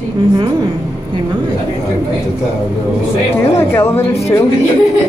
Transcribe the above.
Mm-hmm. You might. Do you like elevators too?